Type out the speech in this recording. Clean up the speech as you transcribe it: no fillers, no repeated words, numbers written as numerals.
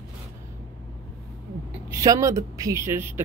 Some of the pieces, the